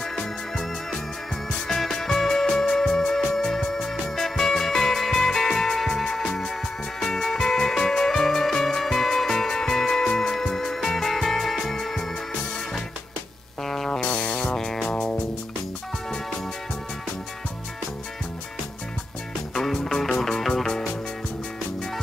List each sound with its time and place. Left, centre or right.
0.0 s music: centre
13.7 s music: centre
14.0 s music: left
19.5 s music: centre